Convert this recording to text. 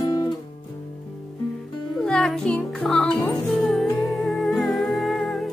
Lacking comfort.